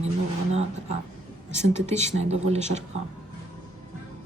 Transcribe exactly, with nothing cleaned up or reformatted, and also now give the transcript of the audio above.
Ну, вона така синтетична і доволі жарка.